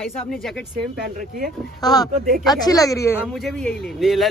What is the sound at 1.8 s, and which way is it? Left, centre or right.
Speech, centre.